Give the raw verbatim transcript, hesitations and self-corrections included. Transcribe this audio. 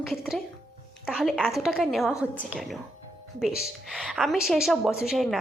ক্ষেত্রে? তাহলে এত টাকা নেওয়া হচ্ছে কেন? বেশ, আমি সেই সব বচসায় না।